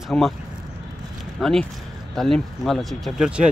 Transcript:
ཚང་མ། ཨ་ནི་ད་ལན་ང་ལ་ཅིག་རྒྱབ་སྐྱོར་བྱས།